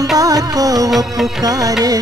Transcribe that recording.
को वो पुकारे।